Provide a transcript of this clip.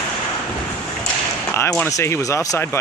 I want to say he was offside by